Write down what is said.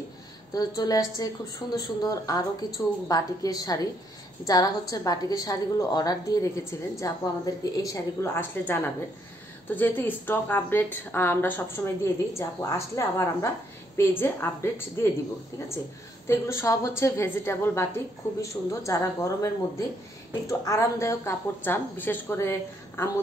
তো চলে আসছে খুব সুন্দর সুন্দর আরও কিছু বাটিকের শাড়ি। যারা হচ্ছে বাটিকের শাড়িগুলো অর্ডার দিয়ে রেখেছিলেন যে আপু আমাদেরকে এই শাড়িগুলো আসলে জানাবেন, তো যেহেতু স্টক আপডেট আমরা সবসময় দিয়ে দিই যে আপু আসলে আবার আমরা পেজে আপডেট দিয়ে দিব, ঠিক আছে। তো এগুলো সব হচ্ছে ভেজিটেবল বাটিক, খুবই সুন্দর। যারা গরমের মধ্যে একটু আরামদায়ক কাপড় চান, বিশেষ করে।